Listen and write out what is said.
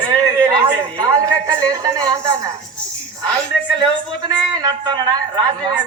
కాలు రెక్కలు లేస్తానే అంటానా? కాలు రెక్క లేకపోతేనే నడుస్తానా రాత్రి.